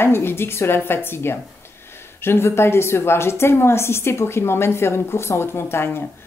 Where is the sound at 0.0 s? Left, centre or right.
Left.